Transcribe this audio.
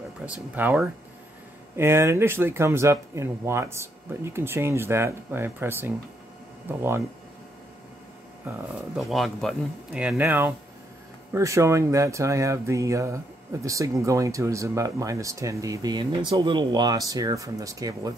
By pressing power. And initially it comes up in watts, but you can change that by pressing the log button. And now we're showing that I have the signal going to it is about minus 10 dB, and it's a little loss here from this cable.